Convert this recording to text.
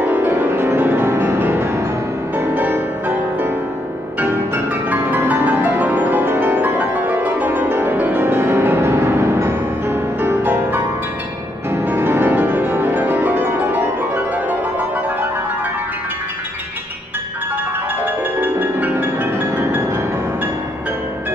(no speech)